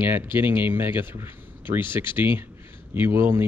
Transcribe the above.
At getting a Mega 360, you will need.